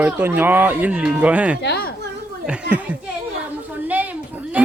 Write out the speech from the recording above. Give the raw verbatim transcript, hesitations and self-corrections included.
Tôi nhỏ ít liền rồi ha.